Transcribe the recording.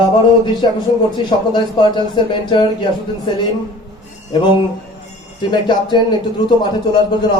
আবারও দৃষ্টি আকর্ষণ করছি স্বপ্নধারী স্পার্টান্সের মেন্টর গিয়াসউদ্দিন সেলিম এবং টিমের ক্যাপ্টেন একটু দ্রুত মাঠে চলে আসবার জন্য।